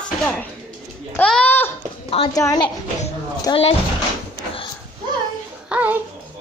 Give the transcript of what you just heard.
Oscar. Oh! Oh, darn it. Darn it. Hi. Hi.